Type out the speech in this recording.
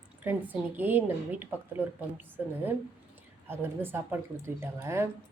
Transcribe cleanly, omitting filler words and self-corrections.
Friends, இன்றைக்கி நம்ம வீட்டு பக்கத்தில் ஒரு ஃபங்க்ஷனு, அங்கேருந்து சாப்பாடு கொடுத்து விட்டாங்க.